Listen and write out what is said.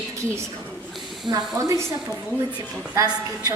Київського. Знаходився по вулиці Полтавській,